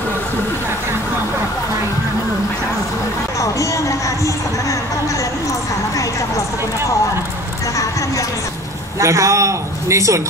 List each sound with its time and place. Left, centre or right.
3.3 s speech: left
7.7 s vehicle: left
9.0 s a man's voice: right